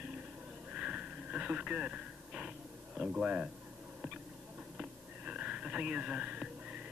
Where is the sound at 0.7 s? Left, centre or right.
Right.